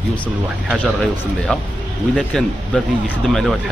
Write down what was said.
يوصل لواحد الحاجة راه غيوصل ليها، وإلا كان باغي يخدم على واحد.